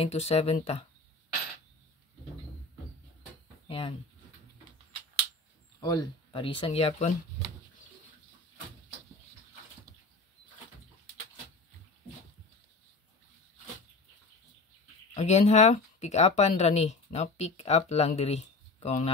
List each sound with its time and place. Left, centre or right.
0.0 s speech: centre
3.6 s a sound: centre
5.8 s speech: centre
15.1 s speech: left